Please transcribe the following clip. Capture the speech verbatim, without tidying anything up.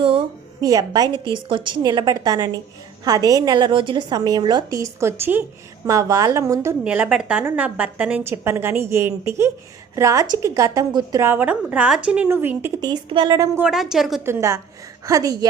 మీ అబ్బాయిని తీసుకొచ్చి నిలబెడతానని. అదే నెల రోజుల సమయంలో తీసుకొచ్చి మా వాళ్ళ ముందు నిలబెడతాను నా భర్తనని చెప్పాను. కానీ ఏంటి, రాజుకి గతం గుర్తు రావడం, రాజుని నువ్వు ఇంటికి తీసుకువెళ్ళడం కూడా జరుగుతుందా? అది.